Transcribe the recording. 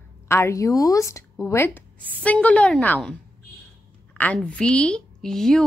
are used with singular noun and we, you.